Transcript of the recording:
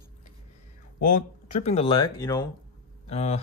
Well, dripping the leg, you know,